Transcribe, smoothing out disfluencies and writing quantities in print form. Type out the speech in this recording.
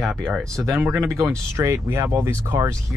Happy. All right, so then we're gonna be going straight. We have all these cars here.